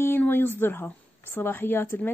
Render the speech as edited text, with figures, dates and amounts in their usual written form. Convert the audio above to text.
ويصدرها. صلاحيات الملك.